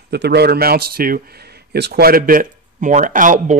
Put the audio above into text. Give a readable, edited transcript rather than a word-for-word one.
that the rotor mounts to is quite a bit more outboard.